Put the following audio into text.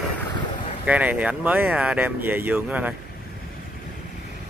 Cây này thì ảnh mới đem về vườn các bạn ơi.